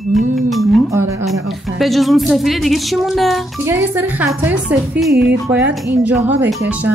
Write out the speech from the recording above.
آره آفرین. به جز اون سفیده دیگه چی مونده؟ دیگه یه سری خطای سفید باید اینجاها بکشم.